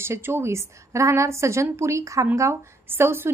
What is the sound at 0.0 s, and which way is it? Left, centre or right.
A woman's voice, right.